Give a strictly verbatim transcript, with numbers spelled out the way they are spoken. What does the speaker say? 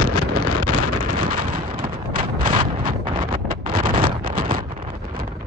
(no speech)